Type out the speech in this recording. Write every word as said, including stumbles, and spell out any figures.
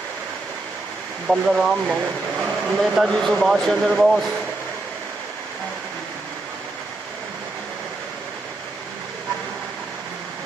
Balram Bhavan, Netaji Subhash Chandra Bose.